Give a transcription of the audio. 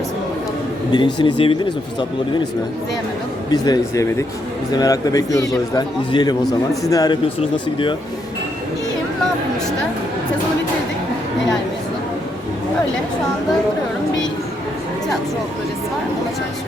Bakalım. Birincisini izleyebildiniz mi? Fırsat bulabildiniz mi? İzleyemedim. Biz de izleyemedik. Biz de merakla bekliyoruz o yüzden. İzleyelim o zaman. Siz neler yapıyorsunuz? Nasıl gidiyor? İyiyim, ne yapayım işte. Sezonu bitirdik. Helal mezunu. Öyle, şu anda duruyorum. Bir tiyatro projesi var, ona çalışıyorum.